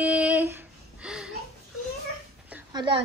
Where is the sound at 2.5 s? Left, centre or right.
Centre.